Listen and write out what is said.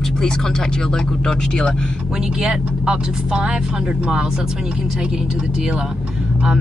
Please contact your local Dodge dealer. When you get up to 500 miles, that's when you can take it into the dealer.